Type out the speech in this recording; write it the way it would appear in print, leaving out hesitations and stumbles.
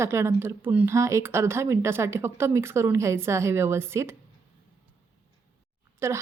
टाकल्यानंतर पुन्हा एक अर्धा मिनटासाठी फक्त मिक्स करून घ्यायचं आहे व्यवस्थित. तर.